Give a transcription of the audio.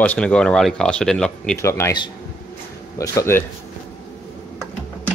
Was going to go in a rally car, so it didn't need to look nice. But it's got the